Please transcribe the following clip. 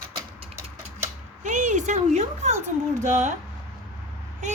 Hey, sen uyuyor mu kaldın burada?